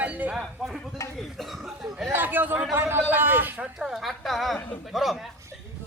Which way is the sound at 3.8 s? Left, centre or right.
Centre.